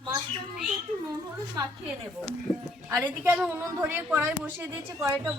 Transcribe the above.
মাছটার মধ্যে একটু নুন হলুদ মাখিয়ে নেব। আর এদিকে আমি উনুন ধরিয়ে কড়াই বসিয়ে দিয়েছি, কড়াইটা।